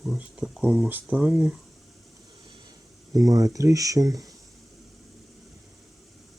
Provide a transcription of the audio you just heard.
Ось в такому стані. Немає тріщин.